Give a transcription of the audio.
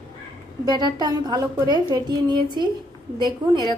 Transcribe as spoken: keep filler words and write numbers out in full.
ব্যাটারটা আমি ভালো করে ফেটিয়ে নিয়েছি, দেখুন এরকম।